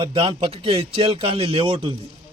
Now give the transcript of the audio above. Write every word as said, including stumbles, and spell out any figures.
మరి దాని పక్కకే HAL colony layout ఉంది.